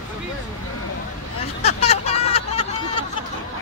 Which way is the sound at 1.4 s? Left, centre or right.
Centre.